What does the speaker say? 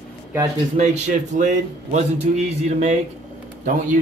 Got this makeshift lid. Wasn't too easy to make. Don't use.